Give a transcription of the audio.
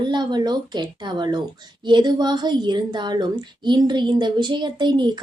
நல்லவளோ கெட்டவளோ எதுவாக இருந்தாலும் இன்று இந்த விஷயத்தை நீ.